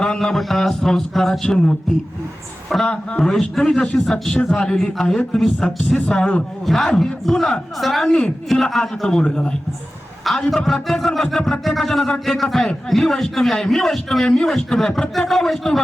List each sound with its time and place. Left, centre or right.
0.0 s mantra: centre
0.3 s a man's voice: centre
2.8 s a man's voice: centre
6.0 s a man's voice: centre
6.7 s a man's voice: centre
10.2 s a man's voice: centre